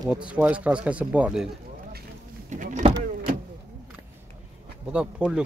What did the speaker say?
30% краскасы бар дейт. Бу да полный.